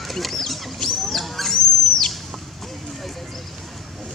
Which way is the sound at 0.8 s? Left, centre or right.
Centre.